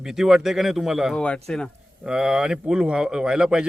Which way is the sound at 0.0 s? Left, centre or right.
Centre.